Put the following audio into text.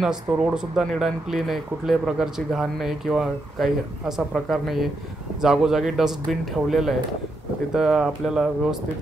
असतो. रोडसुद्धा नीट and clean आहे, कुठल्याही प्रकारची घाण नाही किंवा काही असा प्रकार नाही आहे. जागोजागी डस्टबिन ठेवलेलं आहे, तर तिथं आपल्याला व्यवस्थित.